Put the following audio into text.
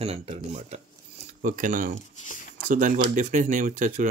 అని అంటారు అనమాట. ఓకేనా? సో దానికి ఒక డెఫినేషన్ ఏమి ఇచ్చారు చూడండి.